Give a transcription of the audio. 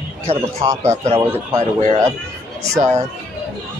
Kind of a pop-up that I wasn't quite aware of. So.